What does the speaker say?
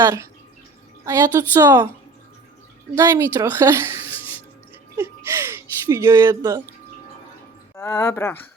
A ja to co? Daj mi trochę. Świnio jedna. Dobra.